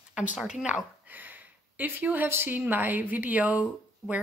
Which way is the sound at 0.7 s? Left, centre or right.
Right.